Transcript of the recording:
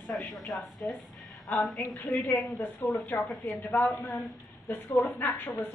Social Justice, including the School of Geography and Development, the School of Natural Resources.